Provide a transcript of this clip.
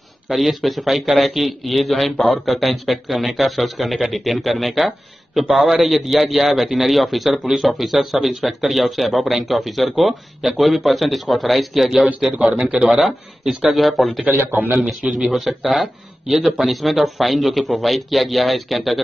और ये स्पेसिफाई करा है कि ये जो है एम्पावर करता है इंस्पेक्ट करने का, सर्च करने का, डिटेन करने का। जो पावर है ये दिया गया है veterinary officer, police officer, sub inspector या उससे अबव रैंक के ऑफिसर को, या कोई भी पर्सन जिसको ऑथराइज किया गया हो स्टेट गवर्नमेंट के द्वारा। इसका जो है पॉलिटिकल या कॉम्युनल मिसयूज भी हो सकता है। ये जो पनिशमेंट और फाइन जो कि प्रोवाइड किया गया है इसके अंतर्गत।